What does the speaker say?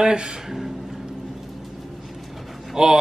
Knife. Oh,